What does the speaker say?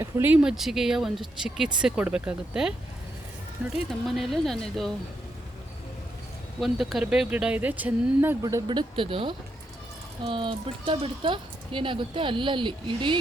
ಹುಳಿ ಮಜ್ಜಿಗೆಯ ಒಂದು ಚಿಕಿತ್ಸೆ ಕೊಡಬೇಕಾಗುತ್ತೆ. ನೋಡಿ, ನಮ್ಮ ಮನೇಲಿ ನಾನಿದು ಒಂದು ಕರಿಬೇವು ಗಿಡ ಇದೆ, ಚೆನ್ನಾಗಿ ಬಿಡುತ್ತದು. ಬಿಡ್ತಾ ಬಿಡ್ತಾ ಏನಾಗುತ್ತೆ, ಅಲ್ಲಲ್ಲಿ ಇಡೀ.